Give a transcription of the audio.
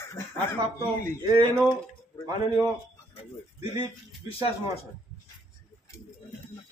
ভারপ্রাপ্ত এএনও মাননীয় দিলীপ বিশ্বাস মহাশয়।